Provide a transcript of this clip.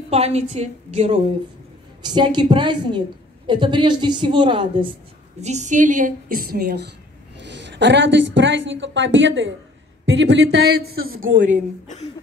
Памяти героев. Всякий праздник – это прежде всего радость, веселье и смех. Радость праздника Победы переплетается с горем.